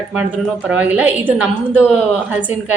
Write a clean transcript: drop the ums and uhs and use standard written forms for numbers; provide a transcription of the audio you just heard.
ಮಾಡಿದ್ರೂ ಪರವಾಗಿಲ್ಲ. ಇದು ನಮ್ಮದು ಹಲಸಿನಕಾಯಿ.